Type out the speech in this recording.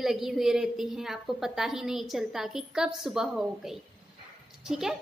लगी हुई रहती है, आपको पता ही नहीं चलता कि कब सुबह हो गई, ठीक है।